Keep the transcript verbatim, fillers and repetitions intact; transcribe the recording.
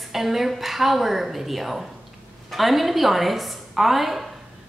And their power video. I'm gonna be honest, I